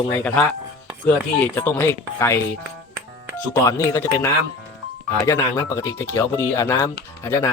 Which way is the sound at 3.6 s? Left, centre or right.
Centre.